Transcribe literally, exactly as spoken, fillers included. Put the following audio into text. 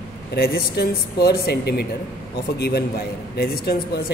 Resistance per centimeter of a given wire. Resistance per.